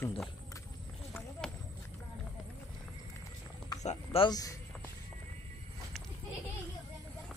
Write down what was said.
সুন্দর।